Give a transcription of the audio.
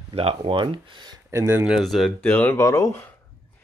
That one. And then there's a Dylan bottle.